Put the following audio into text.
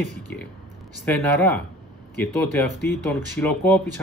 Σθεναρά, και τότε αυτοί τον ξυλοκόπησαν.